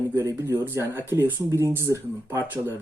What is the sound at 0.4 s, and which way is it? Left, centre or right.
Speech, right.